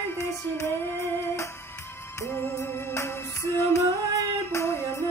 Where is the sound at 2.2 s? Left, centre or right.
Left.